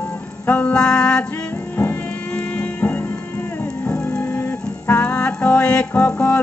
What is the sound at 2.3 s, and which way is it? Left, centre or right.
Music, left.